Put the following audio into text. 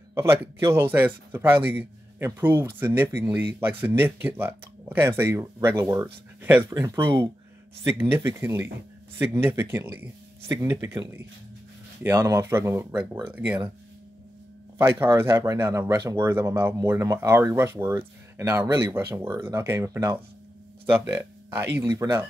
I feel like Killhost has surprisingly improved significantly, like significant, like I can't say regular words, has improved significantly, significantly, significantly. Yeah, I don't know why I'm struggling with regular words. Again, fight cards happen right now, and I'm rushing words out of my mouth more than I already rush words, and now I'm really rushing words, and I can't even pronounce stuff that I easily pronounce.